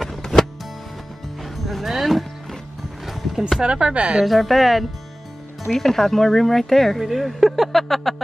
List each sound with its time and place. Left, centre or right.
0.0 s music: centre
3.6 s speech: right
4.2 s speech: centre
7.0 s speech: centre